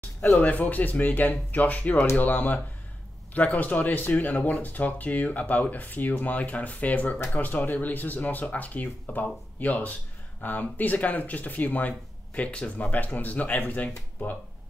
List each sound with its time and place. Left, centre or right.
0.4 s speech: left